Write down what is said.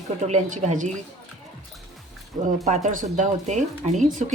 कटोल्यांची भाजी पातळसुद्धा होते आणि सुकी.